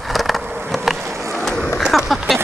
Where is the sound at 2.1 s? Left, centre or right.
Centre.